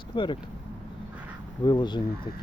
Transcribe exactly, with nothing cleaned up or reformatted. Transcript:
Скверик виложені такі.